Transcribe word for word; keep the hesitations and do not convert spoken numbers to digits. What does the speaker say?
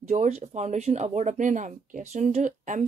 George foundation award अपने नाम किया। संजय एम।